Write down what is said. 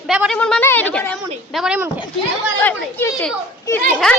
ব্যাপার এমন মানে এদিকে। ব্যাপার এমনই। ব্যাপার এমন কি? কি হইছে? কি হইছে? হ্যাঁ?